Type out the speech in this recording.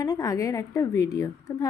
অনেক আগের একটা ভিডিও। তো।